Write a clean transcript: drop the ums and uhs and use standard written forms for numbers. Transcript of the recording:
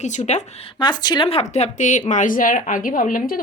কিছুটা মাজছিলাম, ভাবতে ভাবতে মাজার আগে ভাবলাম যে।